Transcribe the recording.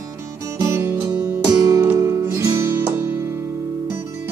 (no speech)